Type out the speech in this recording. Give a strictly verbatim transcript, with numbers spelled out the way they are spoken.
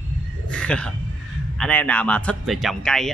Anh em nào mà thích về trồng cây.